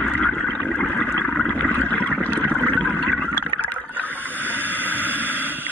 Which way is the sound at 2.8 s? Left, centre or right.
Centre.